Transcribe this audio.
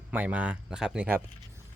ใหม่มานะครับนี่ครับ